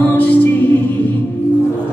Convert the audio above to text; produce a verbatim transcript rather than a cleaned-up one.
Miłości.